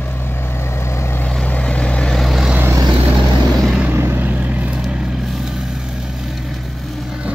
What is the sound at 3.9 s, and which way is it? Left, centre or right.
Vehicle, right.